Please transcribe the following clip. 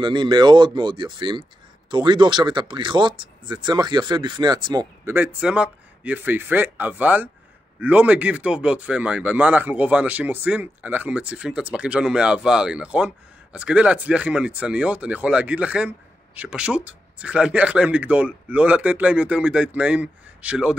מאוד מאוד יפים. תורידו עכשיו את הפריחות, זה צמח יפה בפני עצמו. באמת צמח יפהפה, אבל לא מגיב טוב בעודפי מים. ומה אנחנו רוב האנשים עושים? אנחנו מציפים את הצמחים שלנו מאהבה הרי, נכון? אז כדי להצליח עם הניצניות, אני יכול להגיד לכם שפשוט צריך להניח להם לגדול, לא לתת להם יותר מדי תנאים של עודף.